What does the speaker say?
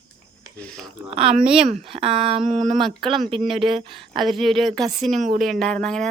അമ്മയും 3 മക്കളും പിന്നെ അവരുടെ ഒരു കസിനും കൂടി ഉണ്ടായിരുന്നു. അങ്ങനെ.